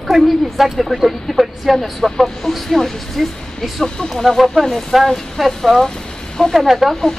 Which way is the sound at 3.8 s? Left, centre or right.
Centre.